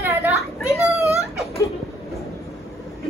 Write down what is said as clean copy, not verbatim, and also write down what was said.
Tingnan mo.